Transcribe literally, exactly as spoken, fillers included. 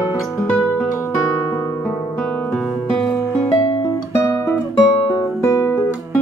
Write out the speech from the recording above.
(no speech)